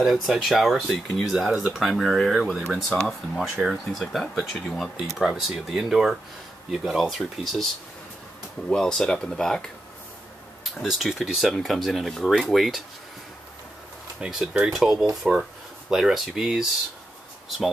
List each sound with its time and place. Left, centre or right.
0.0 s speech: centre
8.6 s speech: centre
14.2 s speech: centre